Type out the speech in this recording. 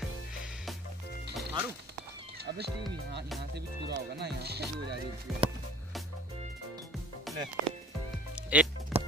मारू। अबे तू यहाँ से भी छू रहा होगा ना, यहाँ से भी हो जा रही है। ले।